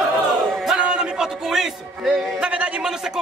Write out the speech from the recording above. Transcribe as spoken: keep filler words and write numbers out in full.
Mano, eu não me importo com isso. Na verdade, mano, você.